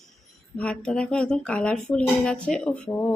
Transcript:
ভাতটা দেখো একদম কালারফুল হয়ে গেছে। ওফো।